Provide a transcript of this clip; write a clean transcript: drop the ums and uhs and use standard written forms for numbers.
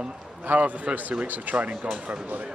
How have the first 2 weeks of training gone for everybody?